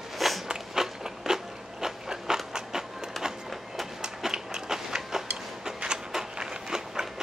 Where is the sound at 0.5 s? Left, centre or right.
Centre.